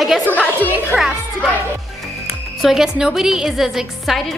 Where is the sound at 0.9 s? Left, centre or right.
Centre.